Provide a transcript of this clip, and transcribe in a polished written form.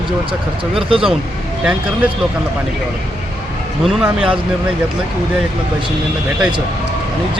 जीवनचा खर्च व्यर्थ जाऊन टँकरनेच लोकांना पाणी प्यावं लागतं. म्हणून आम्ही आज निर्णय घेतला की उद्या एकनाथभाई शिंदेंना भेटायचं आणि जे.